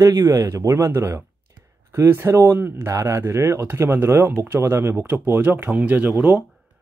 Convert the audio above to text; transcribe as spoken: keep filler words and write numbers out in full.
만들기 위하여죠. 뭘 만들어요? 그 새로운 나라들을 어떻게 만들어요? 목적어 다음에 목적보어죠. 경제적으로.